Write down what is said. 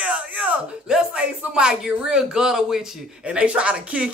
Yeah. Let's say somebody get real gutter with you and they try to kick